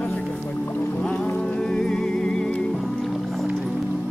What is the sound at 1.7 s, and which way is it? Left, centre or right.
Music, centre.